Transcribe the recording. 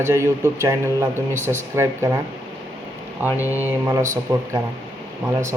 माझ्या यूट्यूब चॅनलला तुम्ही सबस्क्राईब करा आणि मला सपोर्ट करा. मला.